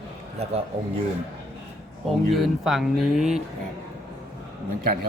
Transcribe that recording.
แล้วก็องค์ยืน องค์ยืนฝั่งนี้ ครับเหมือนกันครับ